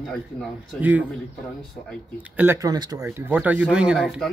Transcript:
IT now, change from electronics to IT. Electronics to IT. What are you doing in IT?